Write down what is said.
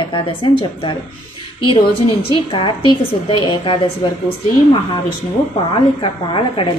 ఏకాదశి అని చెప్తారు. ఈ రోజు నుంచి కార్తీక శుద్ధ ఏకాదశి వరకు శ్రీ మహావిష్ణువు పాలకడలి.